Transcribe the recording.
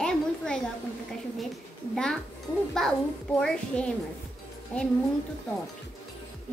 É muito legal quando o Pikachu V dá o baú por gemas. É muito top.